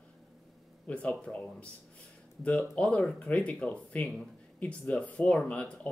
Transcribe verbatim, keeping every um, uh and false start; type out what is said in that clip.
without problems. The other critical thing is the format of.